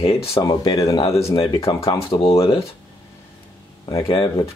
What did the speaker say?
Head. Some are better than others and they become comfortable with it. Okay, but